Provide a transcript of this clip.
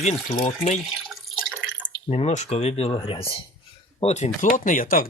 Він плотний. Немножко вибило грязі. От він плотний, а так.